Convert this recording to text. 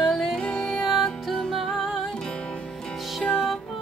Show.